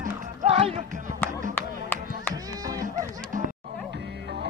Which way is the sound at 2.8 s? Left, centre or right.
Right.